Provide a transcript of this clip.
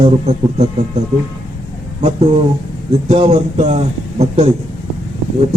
ರೂಪಾಯಿ ಕೊಡ್ತಕ್ಕಂಥದ್ದು ಮತ್ತು ವಿದ್ಯಾವಂತ ಮಕ್ಕಳಿಗೆ ಇವತ್ತು.